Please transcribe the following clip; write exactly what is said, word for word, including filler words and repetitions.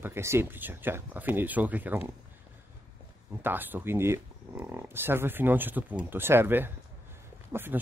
Perché è semplice, cioè alla fine devi solo cliccare un, un tasto, quindi mm, serve fino a un certo punto, serve, ma fino a un